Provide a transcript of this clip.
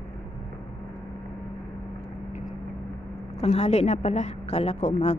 Tanghali na pala. Kala ko umaga.